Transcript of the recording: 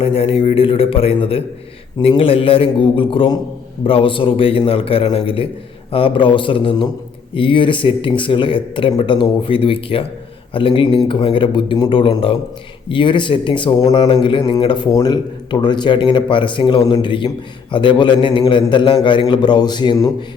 ഞാൻ ഈ വീഡിയോയിലൂടെ പറയുന്നത്. നിങ്ങളെല്ലാവരും Google Chrome browser ഉപയോഗിക്കുന്ന ആൾക്കാരാണെങ്കിൽ ആ ബ്രൗസറിൽ നിന്നും ഈ ഒരു സെറ്റിങ്സുകൾ എത്രയും പെട്ടെന്ന് ഓഫ് ചെയ്ത് വെക്കുക. അല്ലെങ്കിൽ നിങ്ങൾക്ക് ഭയങ്കര ബുദ്ധിമുട്ടുകളുണ്ടാകും. ഈ ഒരു സെറ്റിങ്സ് ഓൺ ആണെങ്കിൽ നിങ്ങളുടെ ഫോണിൽ തുടർച്ചയായിട്ട് ഇങ്ങനെ പരസ്യങ്ങൾ വന്നുകൊണ്ടിരിക്കും. അതേപോലെ തന്നെ നിങ്ങൾ എന്തെല്ലാം കാര്യങ്ങൾ ബ്രൗസ് ചെയ്യുന്നു,